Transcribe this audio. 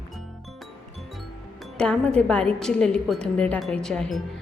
त्यामध्ये बारीक चिरलेली कोथिंबीर टाकायची आहे.